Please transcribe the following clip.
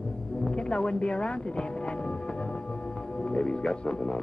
Kitlow wouldn't be around today if it hadn't been for those. Maybe he's got something on.